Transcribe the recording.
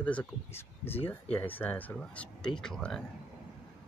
Is he there? Yeah, he's there. There's a nice beetle there.